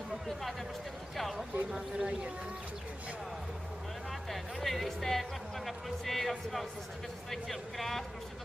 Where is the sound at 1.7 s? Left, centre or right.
Centre.